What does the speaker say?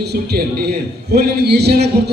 ಸುಟ್ಟಿ ಅಲ್ಲಿ ಹೋಗಿ ನಿನಗೆ ಈಶಾಡಕ್ ಬರ್ತದೆ.